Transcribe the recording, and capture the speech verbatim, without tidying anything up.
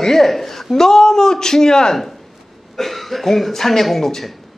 그게 너무 중요한 공, 삶의 공동체.